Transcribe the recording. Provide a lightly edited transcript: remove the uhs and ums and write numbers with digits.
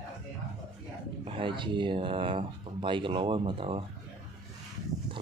ប្រហែលជា8គីឡូហើយមើលទៅ។